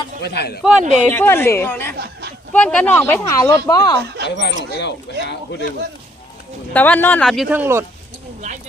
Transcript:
ไม่ถ่ายเหรอ เฟิร์นเดเฟิร์นเดเฟิร์นกับน้องไปถ่ารถบ่ ไปพาน้องไปแล้วไปหาผู้ใดบุ แต่ว่านอนหลับอยู่เทิงรถ